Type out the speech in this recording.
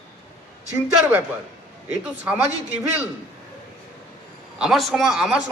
চিন্তার ব্যাপার, এই তো সামাজিক ইভিল। আমার।